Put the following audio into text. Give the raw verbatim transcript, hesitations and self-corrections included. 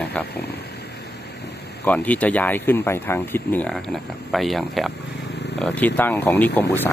นะครับผม ก่อนที่จะย้ายขึ้นไปทางทิศเหนือนะครับ ไปยังแถบ เอ่อที่ตั้งของนิคมอุตสา